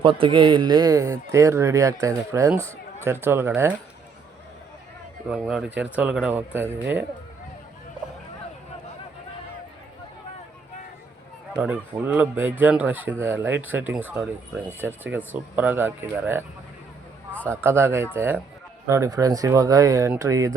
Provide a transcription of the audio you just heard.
ಹೊತ್ತಿಗೆ ಇಲ್ಲಿ ತೇರು ರೆಡಿ ಆಗ್ತಾ ಇದೆ ಫ್ರೆಂಡ್ಸ್, ಚರ್ಚ್ ಒಳಗಡೆ. ಇವಾಗ ನೋಡಿ, ಚರ್ಚ್ ಒಳಗಡೆ ಹೋಗ್ತಾ ಇದೀವಿ. ನೋಡಿ, ಫುಲ್ ಬೇಜಾನ್ ರಶ್ ಇದೆ. ಲೈಟ್ ಸೆಟ್ಟಿಂಗ್ಸ್ ನೋಡಿ ಫ್ರೆಂಡ್ಸ್, ಚರ್ಚ್ಗೆ ಸೂಪರಾಗಿ ಹಾಕಿದ್ದಾರೆ, ಸಖತ್ತಾಗೈತೆ ನೋಡಿ ಫ್ರೆಂಡ್ಸ್. ಇವಾಗ ಎಂಟ್ರಿ ಇದು.